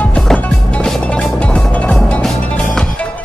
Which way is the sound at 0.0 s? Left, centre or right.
Centre.